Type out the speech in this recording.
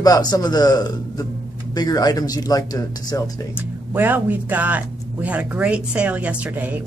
About some of the bigger items you'd like to sell today. Well, we had a great sale yesterday.